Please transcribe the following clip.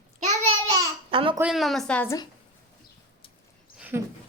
Ama koyulmaması lazım.